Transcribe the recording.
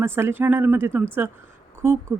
मसाले चॅनलमध्ये तुमचं खूप खूप.